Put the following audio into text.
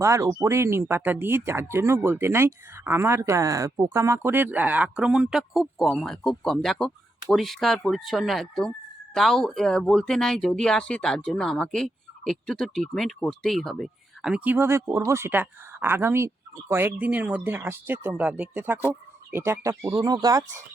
ওপরে নিম পাতা দিই, তার জন্য বলতে নাই আমার পোকামাকড়ের আক্রমণটা খুব কম হয়, খুব কম। দেখো পরিষ্কার পরিচ্ছন্ন একদম। তাও বলতে নাই, যদি আসে তার জন্য আমাকে একটু তো ট্রিটমেন্ট করতেই হবে। আমি কিভাবে করব সেটা আগামী কয়েকদিনের মধ্যে আসছে, তোমরা দেখতে থাকো। এটা একটা পুরনো গাছ।